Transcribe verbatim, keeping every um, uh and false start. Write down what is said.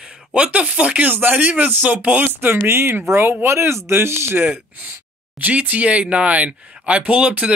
What the fuck is that even supposed to mean, bro? What is this shit? G T A nine. I pull up to the